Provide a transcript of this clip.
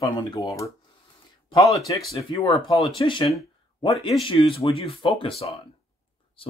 Fun one to go over. Politics, if you were a politician, what issues would you focus on? So